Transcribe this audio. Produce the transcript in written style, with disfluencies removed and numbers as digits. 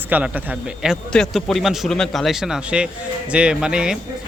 কালারটা থাকবে। এত এত পরিমাণ শোরুমের কালেকশন আসে যে মানে।